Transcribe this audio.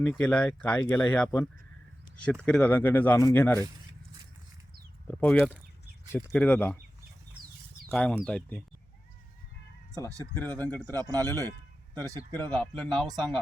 केला आहे, काय गेला हे आपण शेतकरी दादांकडे जाणून घेणार आहे. तर पाहूयात शेतकरी दादा काय म्हणतायत ते. चला, शेतकरी दादांकडे तर आपण आलेलो आहे. तर शेतकरी दादा, आपलं नाव सांगा.